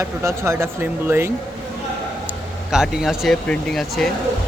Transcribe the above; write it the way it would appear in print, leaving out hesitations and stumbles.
Total 6টা film blowing, cutting আছে, printing আছে।